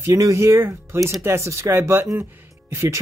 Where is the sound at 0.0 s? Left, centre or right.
Right.